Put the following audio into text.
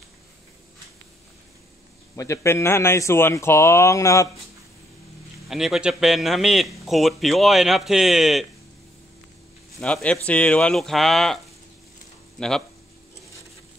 มันจะเป็นนะในส่วนของนะครับ อันนี้ก็จะเป็นนะมีดขูดผิวอ้อยนะครับที่ นะครับ FC หรือว่าลูกค้า นะครับ